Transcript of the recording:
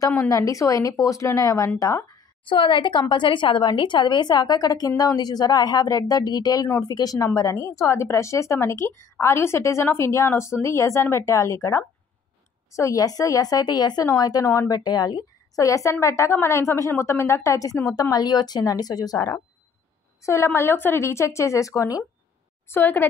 మొత్తం ఉందండి. సో ఎన్ని పోస్టులు ఉన్నాయి అవంతా. సో అదైతే కంపల్సరీ చదవండి. చదివేశాక ఇక్కడ కింద ఉంది చూసారా, "I have read the detailed notification number" అని. సో అది ప్రెస్ చేస్తే మనకి "Are you citizen of India?" అని వస్తుంది. ఎస్ అని పెట్టేయాలి ఇక్కడ. So yes, yes అయితే ఎస్, నో అయితే నో అని పెట్టేయాలి. సో ఎస్ అని పెట్టాక మన ఇన్ఫర్మేషన్ మొత్తం ఇందాక టైప్ చేసింది మొత్తం మళ్ళీ వచ్చిందండి. సో చూసారా? సో ఇలా మళ్ళీ ఒకసారి రీచెక్ చేసేసుకొని, సో ఇక్కడ.